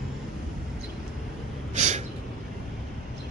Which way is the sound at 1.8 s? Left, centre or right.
Right.